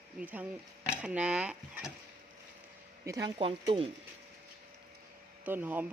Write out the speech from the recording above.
มีทั้งคะน้า มีทั้งกวางตุ้ง ต้นหอม